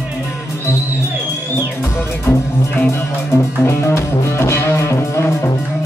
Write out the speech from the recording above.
(no speech)